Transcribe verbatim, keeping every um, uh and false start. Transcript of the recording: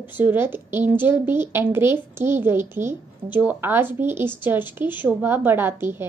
खूबसूरत एंजल भी एंग्रेव की गई थी, जो आज भी इस चर्च की शोभा बढ़ाती है।